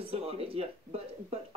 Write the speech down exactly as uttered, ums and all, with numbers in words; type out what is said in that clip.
Yeah. But, but.